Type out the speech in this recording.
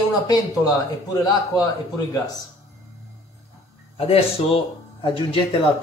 Una pentola e pure l'acqua e pure il gas. Adesso aggiungete la